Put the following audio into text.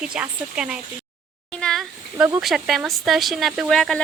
असत का नाही ती. ना बघू शकताय, मस्त अशी ना पिवळ्या कलर.